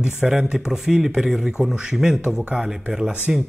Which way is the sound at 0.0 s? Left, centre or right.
Centre.